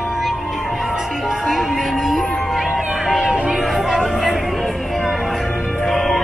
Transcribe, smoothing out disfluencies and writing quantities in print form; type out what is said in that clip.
Too cute, Minnie.